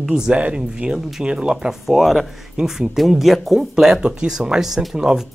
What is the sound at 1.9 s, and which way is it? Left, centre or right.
Speech, centre.